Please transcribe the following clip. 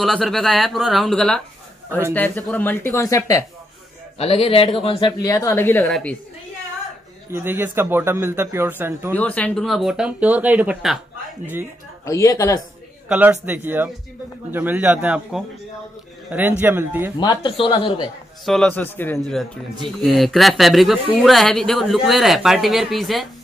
1600 रुपए का है, पूरा राउंड गला और इस टाइप से पूरा मल्टी कॉन्सेप्ट है। अलग ही रेड का कॉन्सेप्ट लिया तो अलग ही लग रहा है पीस। ये देखिए इसका बॉटम मिलता है प्योर सेंटून। प्योर सेंटून का बॉटम, प्योर का ही दुपट्टा जी। और ये कलर्स, कलर्स देखिए आप जो मिल जाते हैं आपको। रेंज क्या मिलती है? मात्र 1600 रुपए। 1600 इसकी रेंज रहती है जी। क्रैप फैब्रिक में पूरा हैवी, देखो लुकवेयर है, party wear piece है।